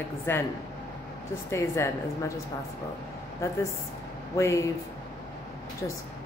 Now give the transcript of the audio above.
Zen. Just stay zen as much as possible. Let this wave just